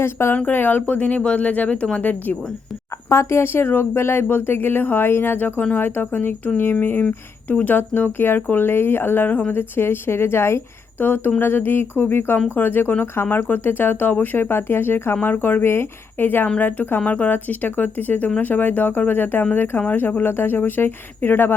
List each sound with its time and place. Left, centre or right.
0.0 s speech: left
0.3 s speech: left
3.1 s speech: left
11.0 s speech: left
17.0 s speech: left